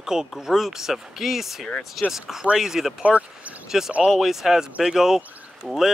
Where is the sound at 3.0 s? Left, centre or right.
Right.